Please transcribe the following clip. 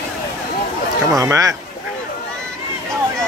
Come on, Matt.